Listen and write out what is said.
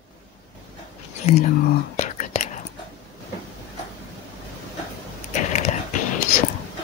S'il ne montre que de la bise.